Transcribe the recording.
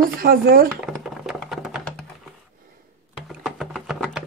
Hazır.